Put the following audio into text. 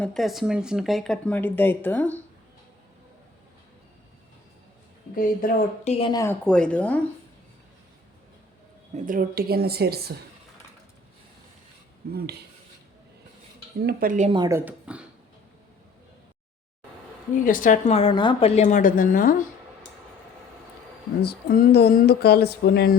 ಮತ್ತು ಹಸಿಮೆಣಸಿನ್ಕಾಯಿ ಕಟ್ ಮಾಡಿದ್ದಾಯಿತು. ಈಗ ಇದರ ಒಟ್ಟಿಗೆ ಹಾಕುವ, ಇದು ಇದರ ಒಟ್ಟಿಗೆ ಸೇರಿಸು ನೋಡಿ. ಇನ್ನು ಪಲ್ಯ ಮಾಡೋದು. ಈಗ ಸ್ಟಾರ್ಟ್ ಮಾಡೋಣ ಪಲ್ಯ ಮಾಡೋದನ್ನು. ಒಂದು ಕಾಲು ಸ್ಪೂನ್ ಎಣ್ಣೆ.